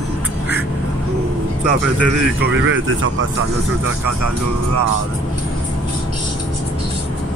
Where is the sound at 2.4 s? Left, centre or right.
Right.